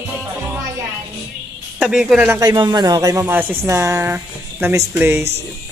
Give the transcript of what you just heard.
Sabihin ko na lang kay Ma'am ano, kay Ma'am Asis na misplace.